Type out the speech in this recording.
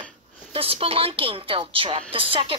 The spelunking field trip, the second.